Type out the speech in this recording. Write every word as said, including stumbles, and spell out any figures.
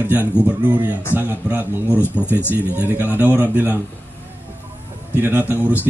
Pekerjaan gubernur yang sangat berat mengurus provinsi ini. Jadi kalau ada orang bilang tidak datang urus.